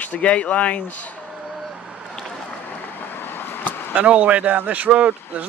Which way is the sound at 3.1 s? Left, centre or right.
Left.